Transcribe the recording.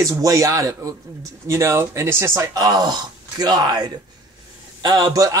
Way out of, you know, and it's just like, oh God. But